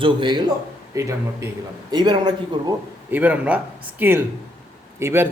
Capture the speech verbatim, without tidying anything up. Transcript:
যোগ হয়ে গেল, এটা আমরা পেয়ে গেলাম। এইবার আমরা কি করব? এবার আমরা স্কেল, এবার।